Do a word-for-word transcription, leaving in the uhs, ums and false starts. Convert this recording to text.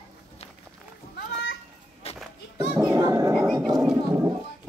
Mama! Itt Oviraptor, ez egy oviraptor.